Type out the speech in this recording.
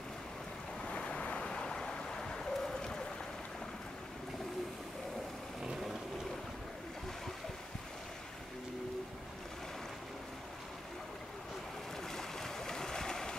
(no speech)